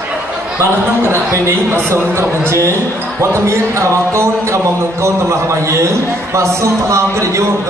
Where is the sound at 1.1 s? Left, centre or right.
Right.